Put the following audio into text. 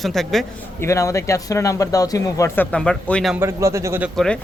থাকবে। ইভেন আমাদের ক্যাপশনের নাম্বার দেওয়া আছে, হোয়াটসঅ্যাপ নাম্বার, ওই নাম্বারগুলোতে যোগাযোগ করে।